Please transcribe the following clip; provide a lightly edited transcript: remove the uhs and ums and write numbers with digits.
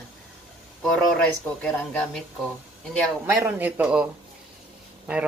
Puro rice cooker ang gamit ko. Hindi ako, mayroon ito oh. Mayroon.